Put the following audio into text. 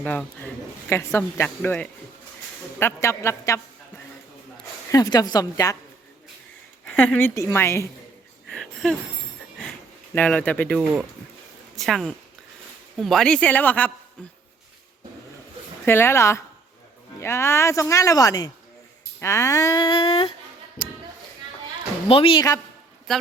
เราแกซ่อมจักรด้วย รับจับรับจับ รับจับซ่อมจักร มิติใหม่ แล้วเราจะไปดูช่าง ผมบอกอันนี้เสร็จแล้วเหรอครับ เสร็จแล้วเหรอ ยาส่งงานแล้วบ่นี่ บ่มีครับ